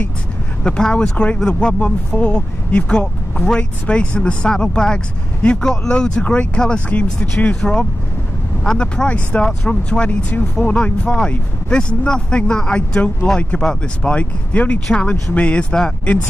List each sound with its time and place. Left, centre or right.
0.7 s speech: centre
14.5 s speech: left